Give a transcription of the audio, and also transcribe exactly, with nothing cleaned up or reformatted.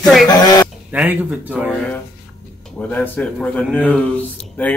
Thank you, Victoria. Well, that's it for the news. Thank